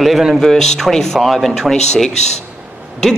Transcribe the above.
11 and verse 25 and 26, did